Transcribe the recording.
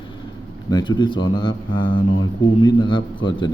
ในชุดที่2นะครับฮานอยคู่มิตรนะครับ ก็จะ